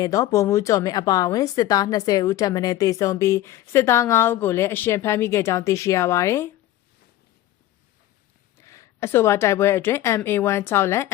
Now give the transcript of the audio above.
သောဗိုလ်မှူးကျော်မင်းအပါအဝင်စစ်သား20ဦးထက်မနည်းသေဆုံးပြီးစစ်သား5ဦးကိုလည်းအရှင်ဖမ်းမိခဲ့ကြောင်းသိရှိရပါတယ်။အဆိုပါတိုက်ပွဲအတွင်း MA1 6လမ်း